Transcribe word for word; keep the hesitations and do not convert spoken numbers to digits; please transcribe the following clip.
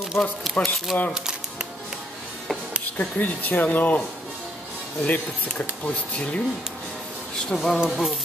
Колбаска пошла. Как видите, оно лепится как пластилин. Чтобы оно было.